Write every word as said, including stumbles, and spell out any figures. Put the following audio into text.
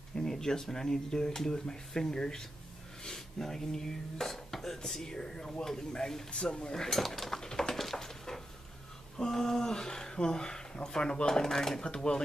Any adjustment I need to do, I can do with my fingers. Now I can use, let's see here, I got a welding magnet somewhere. Uh, well, I'll find a welding magnet, put the welding